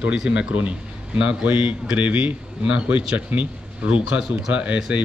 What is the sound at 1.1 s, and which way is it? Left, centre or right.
A man's voice, right.